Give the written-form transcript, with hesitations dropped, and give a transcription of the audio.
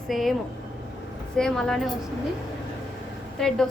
Same same అలానే వస్తుంది, thread.